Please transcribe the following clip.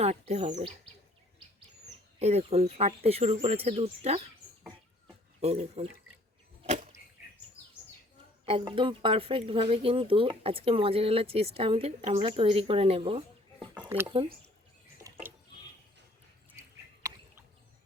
নাড়তে হবে। এই দেখুন ফাটতে শুরু করেছে দুধটা। এই দেখুন একদম পারফেক্টভাবে কিন্তু আজকে মজারেলা চিজটা আমরা তৈরি করে নেব। দেখুন।